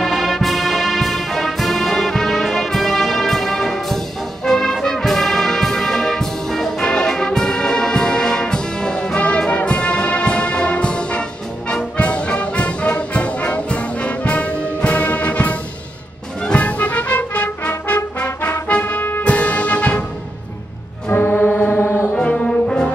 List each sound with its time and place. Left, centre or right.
0.0 s music: centre
4.8 s brass instrument: centre
12.0 s music: left
12.9 s brass instrument: left
16.5 s music: left
18.7 s brass instrument: left
19.2 s music: left
21.1 s music: left
22.1 s brass instrument: left